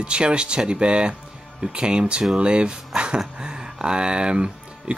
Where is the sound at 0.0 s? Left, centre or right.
Right.